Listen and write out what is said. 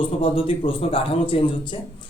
প্রশ্ন পদ্ধতি, প্রশ্ন কাঠামো চেঞ্জ হচ্ছে।